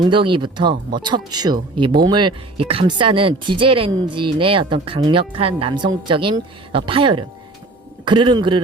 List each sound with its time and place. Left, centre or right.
0.0 s speech: centre